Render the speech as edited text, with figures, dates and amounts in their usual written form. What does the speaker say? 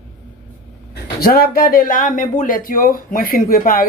Jan n ap gade la, men boulèt yo, mwen fin prepare.